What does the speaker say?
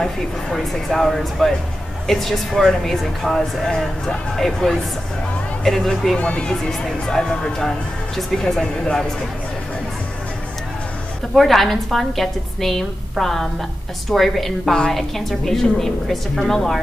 My feet for 46 hours, but it's just for an amazing cause, and it ended up being one of the easiest things I've ever done, just because I knew that I was making a difference. The Four Diamonds Fund gets its name from a story written by a cancer patient named Christopher Millar.